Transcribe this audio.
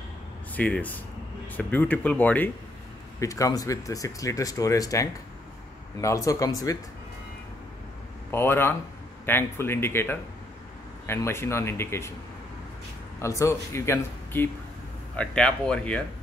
See this. It's a beautiful body which comes with a 6-liter storage tank and also comes with power on, tank full indicator and machine on indication. Also you can keep a tap over here.